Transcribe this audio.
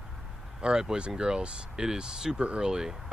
All right, boys and girls, it is super early.